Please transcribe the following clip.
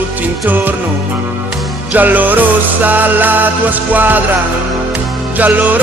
Tutti intorno, giallorossa la tua squadra, giallorossa.